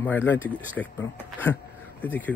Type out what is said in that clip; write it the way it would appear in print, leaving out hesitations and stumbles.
Majdla är inte släkt med dem. Lite kul.